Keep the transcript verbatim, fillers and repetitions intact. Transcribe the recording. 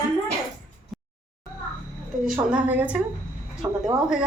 তো এই সন্ধ্যা হয়ে গেছে, সন্ধ্যা দেওয়াও হয়ে গেছে।